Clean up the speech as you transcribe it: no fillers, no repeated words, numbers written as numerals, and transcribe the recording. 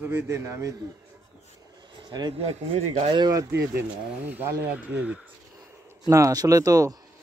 ছবি দেন, আমি দিই। ছেড়ে দিয়ে কুমির গায়ে হাত দিয়ে দেন, আর আমি গালে হাত দিয়ে দিচ্ছি। না আসলে তো।